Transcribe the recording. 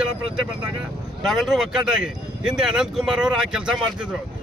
ಪ್ರಶ್ನೆ ಬಂದಾಗ ನಾವೆಲ್ಲರೂ ಒಗ್ಗಟ್ಟಾಗಿ ಹಿಂದೆ ಅನಂತ್ ಕುಮಾರ್ ಅವರು ಆ ಕೆಲಸ ಮಾಡ್ತಿದ್ರು.